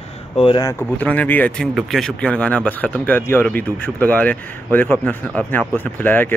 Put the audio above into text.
और कबूतरों ने भी I think डुबकियाँ शुबकियाँ लगाना बस ख़त्म कर दिया और अभी धूप शुप लगा रहे हैं। और देखो अपने आप को उसने फुलाया।